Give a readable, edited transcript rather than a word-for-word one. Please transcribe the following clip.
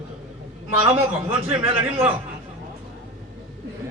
મારામાં ભગવાન છે મેલડીમાં.